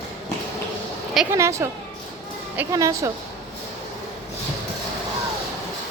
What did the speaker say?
এখানে আসো, এখানে আসো।